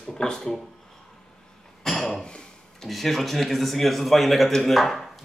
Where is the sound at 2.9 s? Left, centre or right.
Centre.